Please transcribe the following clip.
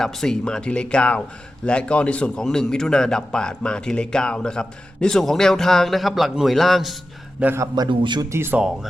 ดับ 4 มาที่เลข 9 และก็ในส่วนของ 1 มิถุนาดับ 8 มาที่เลข 9 นะครับ ในส่วนของแนวทางนะครับหลักหน่วยล่าง นะครับมาดูชุดที่2